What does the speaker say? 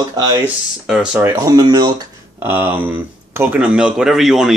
Ice, or sorry, almond milk, coconut milk, whatever you want to